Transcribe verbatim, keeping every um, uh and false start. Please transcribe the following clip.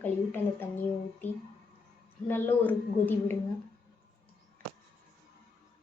கழுவிட்டு அந்த தண்ணியை ஊற்றி நல்ல ஒரு கொதி விடுங்க.